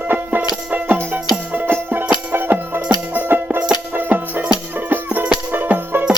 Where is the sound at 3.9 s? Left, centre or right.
Right.